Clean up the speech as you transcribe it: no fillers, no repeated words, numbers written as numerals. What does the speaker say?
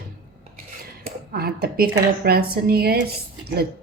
Tapi kalau perasan ni guys.